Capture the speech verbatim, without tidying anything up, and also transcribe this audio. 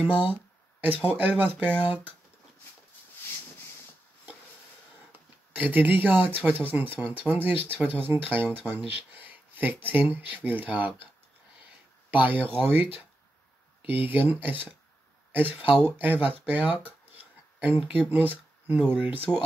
S V Elversberg. Dritte Liga zweitausendzweiundzwanzig zweitausenddreiundzwanzig, sechzehn Spieltag. Bayreuth gegen S V Elversberg, Ergebnis null zu